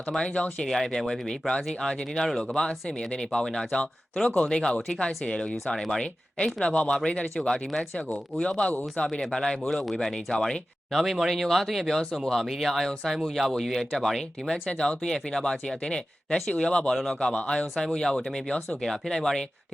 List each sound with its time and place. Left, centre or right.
0.2 s speech: left
0.6 s speech: centre
10.9 s speech: centre
16.9 s speech: centre
17.2 s speech: centre